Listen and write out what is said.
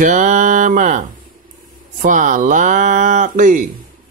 Syama, Falaqi.